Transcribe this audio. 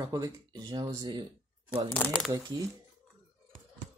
Já usei o alimento aqui.